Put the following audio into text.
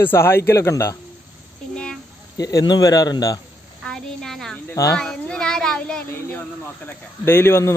സഹായിക്കലൊക്കെ ഉണ്ടാ? പിന്നെ. എന്നും വരാറുണ്ടാ? ആര്, ഞാനാ? ആ, എന്ന് ഞാൻ രാവിലെ വരലുണ്ട്. ഡെയിലി വന്ന്.